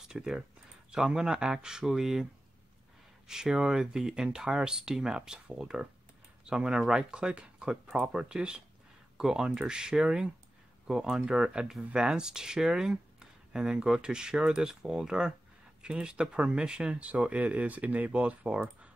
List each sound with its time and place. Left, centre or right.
0.1 s speech: centre
3.3 s speech: centre